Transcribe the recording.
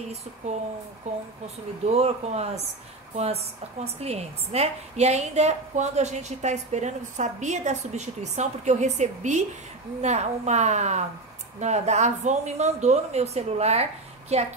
Isso com o consumidor, com as clientes, né? E ainda quando a gente está esperando, sabia da substituição, porque eu recebi da Avon me mandou no meu celular que